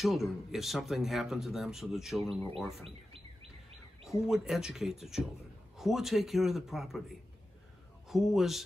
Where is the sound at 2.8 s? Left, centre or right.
Right.